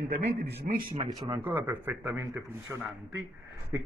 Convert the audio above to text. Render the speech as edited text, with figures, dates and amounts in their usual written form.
Recentemente dismessi ma che sono ancora perfettamente funzionanti. E